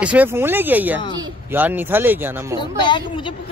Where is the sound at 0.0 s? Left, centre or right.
Centre.